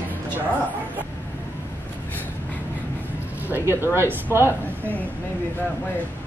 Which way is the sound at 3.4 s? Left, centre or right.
Right.